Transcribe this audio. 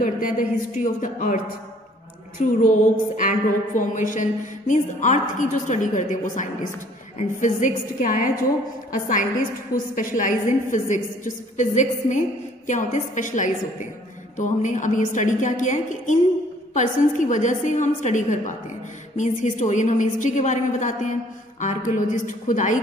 करते हैं the history of the earth through rocks and rock formation, means earth की जो स्टडी करते हैं वो scientist. And physics क्या है, जो a scientist who specialize in physics, जो फिजिक्स में क्या होते हैं, स्पेशलाइज होते हैं। तो हमने अभी ये स्टडी क्या किया है कि इन पर्सन्स की वजह से हम स्टडी कर पाते हैं। मीन्स हिस्टोरियन हमें हिस्ट्री के बारे में बताते हैं, आर्कियोलॉजिस्ट खुदाई।